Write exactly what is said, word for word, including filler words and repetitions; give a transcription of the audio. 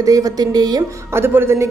ദൈവത്തിന്റെയും അതുപോലെ തന്നെ.